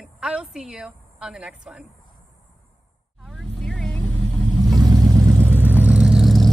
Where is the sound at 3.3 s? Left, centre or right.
Centre.